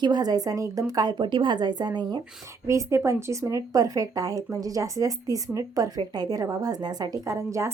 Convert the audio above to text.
भाजायचा नाही, एकदम काळपटी भाजायचा नाही आहे. 20 ते 25 मिनिट परफेक्ट आहेत, म्हणजे जास्तीत जास्त 30 मिनिट परफेक्ट आहे ते रवा भाजण्यासाठी, कारण जास्त.